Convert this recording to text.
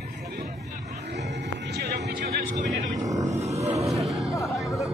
पीछे हो जाओ, पीछे हो जाओ, इसको भी ले लो।